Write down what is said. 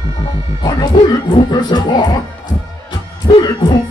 And a bulletproof is a bar. Bulletproof.